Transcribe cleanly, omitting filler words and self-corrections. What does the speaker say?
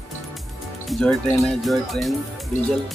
Joy train है, Joy train diesel.